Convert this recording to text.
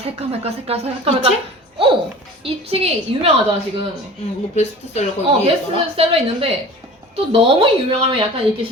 살까 말까 살까 살까 말까. 이 책? 어, 이 책이 유명하잖아 지금. 응, 뭐 베스트셀러 거기 위에 있더라. 베스트셀러 있는데 또 너무 유명하면 약간 읽기.